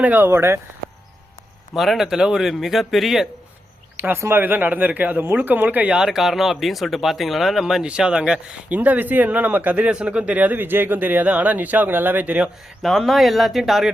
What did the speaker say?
மேனகாவோட மரணத்தில் ஒரு மிகப்பெரிய அசம்பாவிதம் நடந்திருக்கு. அது முழுக்க முழுக்க யார் காரணம் அப்படின்னு சொல்லிட்டு பார்த்தீங்கன்னா நம்ம நிஷா தாங்க. இந்த விஷயம் என்ன நம்ம கதிரேசனுக்கும் தெரியாது, விஜய்க்கும் தெரியாது. ஆனால் நிஷாவுக்கு நல்லாவே தெரியும். நான் தான் எல்லாத்தையும் டார்கெட்.